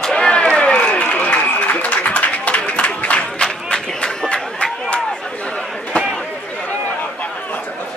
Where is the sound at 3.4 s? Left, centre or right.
Centre.